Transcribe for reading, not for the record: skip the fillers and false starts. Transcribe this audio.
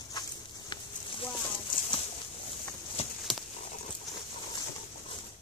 Wow.